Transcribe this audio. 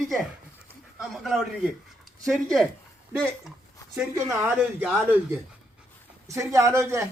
ഇരിക്കേ. ആ മക്കളവിടെ ഇരിക്കേ. ശരിക്കേ ഡേ, ശരിക്കൊന്ന് ആലോചിക്ക, ആലോചിക്കേ, ശരിക്കും ആലോചിച്ചേ.